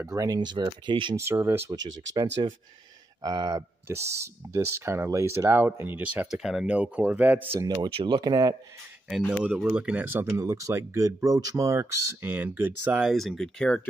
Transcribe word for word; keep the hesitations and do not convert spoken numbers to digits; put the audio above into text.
Grening's verification service, which is expensive. Uh, this this kind of lays it out, and you just have to kind of know Corvettes and know what you're looking at and know that we're looking at something that looks like good brooch marks and good size and good character.